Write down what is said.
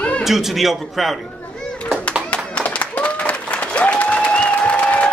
Due to the overcrowding.